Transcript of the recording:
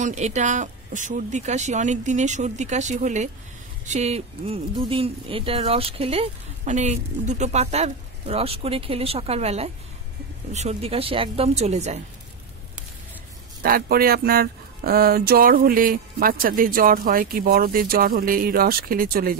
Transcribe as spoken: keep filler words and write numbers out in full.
এটা সর্দি কাশি, অনেক দিনের সর্দি কাশি হলে সে দুদিন এটা রস খেলে, মানে দুটো পাতার রস করে খেলে সকালবেলায় সর্দি কাশি একদম চলে যায়। তারপরে আপনার জ্বর হলে, বাচ্চাদের জ্বর হয় কি বড়দের জ্বর হলে এই রস খেলে চলে যায়।